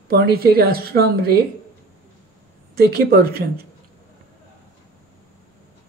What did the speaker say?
ପଣ୍ଡିଚେରୀ ଆଶ୍ରମରେ ଦେଖିପାରୁଛନ୍ତି।